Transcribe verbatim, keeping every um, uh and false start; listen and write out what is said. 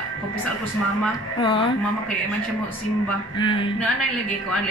Kumpisal ko sa mama. Oo. Mama kay man siya mo simba. Mm. Naanay lagi ko.